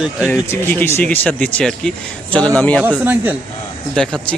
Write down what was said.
কি কি চিকিৎসা দিচ্ছে আর কি। চলেন আমি আপনাদের দেখাচ্ছি।